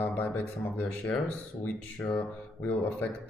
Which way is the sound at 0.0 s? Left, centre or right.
Left.